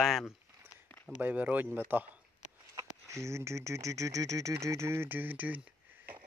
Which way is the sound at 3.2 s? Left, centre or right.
Right.